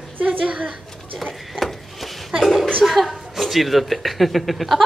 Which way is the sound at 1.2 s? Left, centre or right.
Centre.